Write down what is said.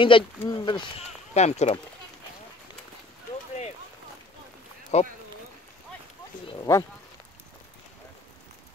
Mindegy, nem tudom. Hopp. Van.